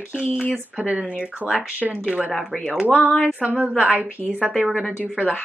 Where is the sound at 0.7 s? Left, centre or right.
Right.